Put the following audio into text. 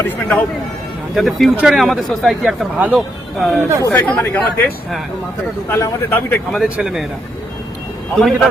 Punishment হোক। যাতে ফিউচারে আমাদের সোসাইটি একটা ভালো সোসাইটি মানে কি আমার দেশ? হ্যাঁ। তাহলে আমাদের দাবিটা কি? আমাদের ছেলে মেয়েরা। তুমি যেটা।